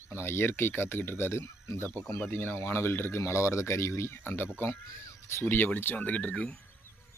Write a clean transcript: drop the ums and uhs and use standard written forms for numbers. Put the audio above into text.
ஆனால் இயற்கை காத்துக்கிட்டு இருக்காது. இந்த பக்கம் பார்த்திங்கன்னா வானவில் இருக்குது, மழை வர்றதுக்கு அறிகுறி. அந்த பக்கம் சூரிய வெளிச்சம் வந்துக்கிட்டு இருக்குது.